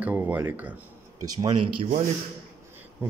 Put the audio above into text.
Валика. То есть маленький валик, ну,